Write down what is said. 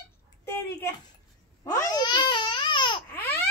तेरिका।